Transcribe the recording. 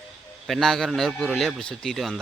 பெண்ணாகரம் நெருப்பூர் வழியாக இப்படி சுற்றிட்டு வந்தோம்.